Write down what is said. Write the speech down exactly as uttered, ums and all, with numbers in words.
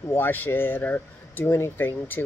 wash it or do anything to